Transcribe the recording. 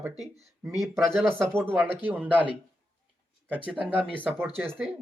కాబట్టి మీ ప్రజల సపోర్ట్ వాళ్ళకి ఉండాలి. ఖచ్చితంగా మీ సపోర్ట్ చేస్తే.